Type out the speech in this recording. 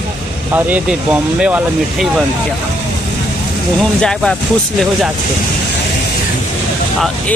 और ये दे बॉम्बे वाला मिठाई बनथे, मुँह में जाए के बाद फुस ले हो जाथे। और